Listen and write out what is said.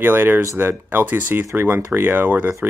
Regulators, the LTC 3130 or the